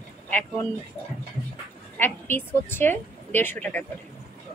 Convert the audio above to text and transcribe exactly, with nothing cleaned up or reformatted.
এখন এক পিস হচ্ছে দেড়শো টাকা করে।